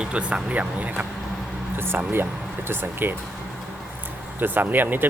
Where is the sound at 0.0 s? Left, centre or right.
Centre.